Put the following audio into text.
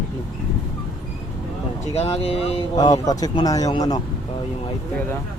Chika nga kay Oh, pa-check mo na yung ano. Oh, yung item.